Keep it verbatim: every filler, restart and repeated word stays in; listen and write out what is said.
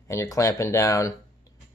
And you're clamping down.